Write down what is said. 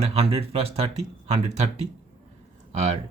100 plus 30, 130। আর